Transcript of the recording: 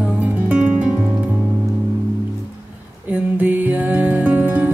In the end.